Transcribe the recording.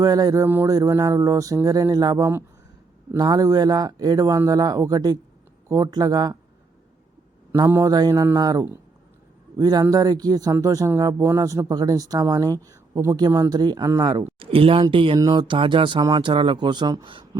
2023-24లో సింగరేణి లాభం 4,701 కోట్లుగా నమోదైందన్నారు. వీరందరికీ సంతోషంగా బోనస్ను ప్రకటిస్తామని ఉప ముఖ్యమంత్రి అన్నారు. ఇలాంటి ఎన్నో తాజా సమాచారాల కోసం.